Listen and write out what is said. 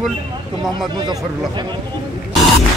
तो Mohammad Muzaffarullah Khan.